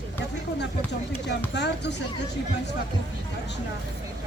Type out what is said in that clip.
Ja tylko na początek chciałam bardzo serdecznie Państwa powitać na